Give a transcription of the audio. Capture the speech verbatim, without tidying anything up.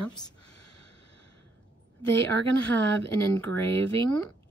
They are gonna have an engraving.